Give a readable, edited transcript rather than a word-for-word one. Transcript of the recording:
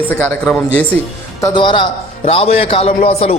కార్యక్రమం చేసి తద్వారా రాబోయే కాలంలో అసలు.